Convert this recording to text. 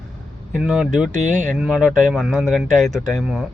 ಇನ್ನು duty end ಮಾಡೋ time 11 ಗಂಟೆ ಆಯಿತು ಟೈಮು.